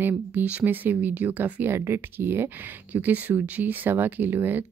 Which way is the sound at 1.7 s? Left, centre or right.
Right.